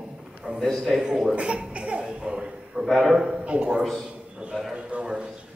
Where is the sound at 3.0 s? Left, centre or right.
Centre.